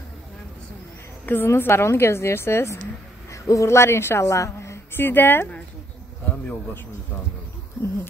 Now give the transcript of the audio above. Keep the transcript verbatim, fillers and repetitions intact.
Qızınız var, onu gözləyirsiniz. Uğurlar inşallah. Siz də? Mənim yoldaşım imtahandadır.